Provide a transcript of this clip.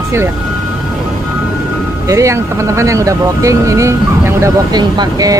Hasil ya. Jadi yang teman-teman yang udah booking ini, yang udah booking pakai